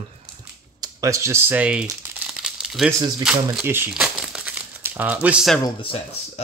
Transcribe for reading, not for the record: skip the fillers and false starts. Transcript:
Let's just say this has become an issue with several of the sets.